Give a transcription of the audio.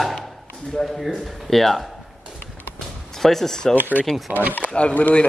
You back here? Yeah. This place is so freaking fun. I've literally